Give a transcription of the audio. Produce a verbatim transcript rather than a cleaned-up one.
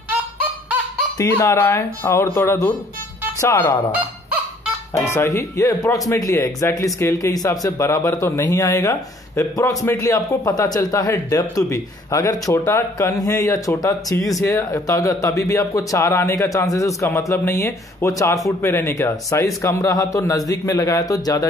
तीन आ रहा है और थोड़ा दूर चार आ रहा है। ऐसा ही ये अप्रोक्सीमेटली है, एग्जैक्टली स्केल के हिसाब से बराबर तो नहीं आएगा, अप्रोक्सीमेटली आपको पता चलता है डेप्थ भी। अगर छोटा कन है या छोटा चीज है तभी भी आपको चार आने का चांसेस है, उसका मतलब नहीं है वो चार फुट पे रहने का। साइज कम रहा तो नजदीक में लगाया तो ज्यादा।